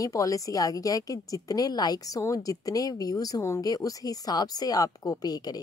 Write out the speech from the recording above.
Policy आ गई है कि जितने लाइक्स हों, जितने व्यूज़ होंगे, उस हिसाब से आपको पे करेगा।